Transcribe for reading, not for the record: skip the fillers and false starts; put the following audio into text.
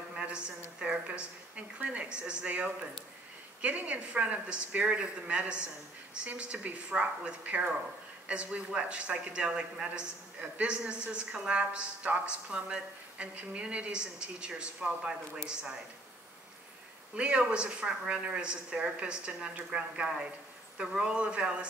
Medicine and therapists and clinics as they open. Getting in front of the spirit of the medicine seems to be fraught with peril as we watch psychedelic medicine businesses collapse, stocks plummet, and communities and teachers fall by the wayside. Leo was a frontrunner as a therapist and underground guide. The role of